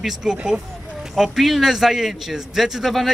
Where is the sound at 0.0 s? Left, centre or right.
Centre.